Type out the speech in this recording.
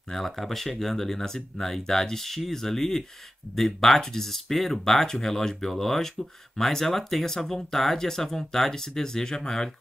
Né? Ela acaba chegando ali na idade X ali, bate o desespero, bate o relógio biológico, mas ela tem essa vontade, esse desejo é maior.